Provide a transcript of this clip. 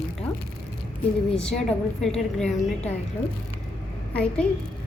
అనమాట. ఇది Vijaya double filter groundnut oil. అయితే.